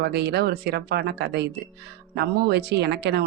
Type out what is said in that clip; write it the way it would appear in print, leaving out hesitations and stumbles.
வகையில் ஒரு சிறப்பான கதை இது. நம்மு வச்சு எனக்கென.